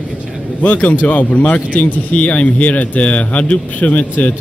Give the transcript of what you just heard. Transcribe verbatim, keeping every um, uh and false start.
Welcome to Open Marketing T V. I'm here at the Hadoop Summit uh,